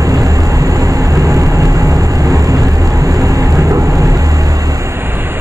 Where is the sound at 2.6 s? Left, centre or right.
Centre.